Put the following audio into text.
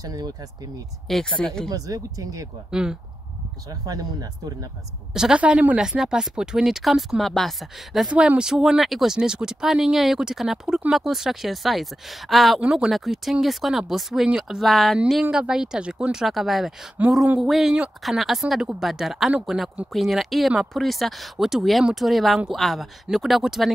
Neworkers permit. Saka mazuva ekutengegwa zvakafanana nemunhu asitorina passport. Zvakafanana nemunhu asina passport when it comes kumabasa. That's why muchiona iko zvinezvi kuti pane nyaya yekuti kana kuri kumaconstruction sites, unogona kutengeswa nabhosi wenyu vanenge vaita zvecontractor vaya. Murungu wenyu kana asingadi kubhadhara anogona kukwenyera iye mapurisa woti, "Huyai mutore vangu ava," nekuda kuti vanenge.